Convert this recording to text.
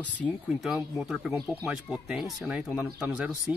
0,5, então o motor pegou um pouco mais de potência, né? Então tá no 0,5.